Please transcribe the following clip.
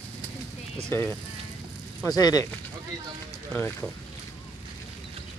Terima kasih. Terima kasih, Dek. Okey, sama. Assalamualaikum.